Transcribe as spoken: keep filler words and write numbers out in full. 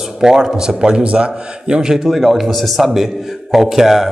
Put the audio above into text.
Suportam, você pode usar, e é um jeito legal de você saber qual que é.